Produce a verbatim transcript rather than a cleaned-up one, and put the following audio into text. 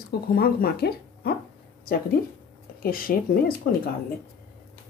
इसको घुमा घुमा के आप चकरी के शेप में इसको निकाल लें।